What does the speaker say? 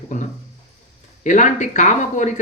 చెప్పుకున్నాం. ఎలాంటి కామ కోరిక.